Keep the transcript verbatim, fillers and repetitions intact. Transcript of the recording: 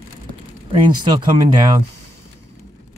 Rain's still coming down.